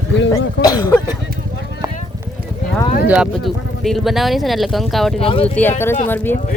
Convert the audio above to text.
જો આ બધું રીલ બનાવવાની છે ને, એટલે કંકાવટી ને બધું તૈયાર કરે છે મારી બેન.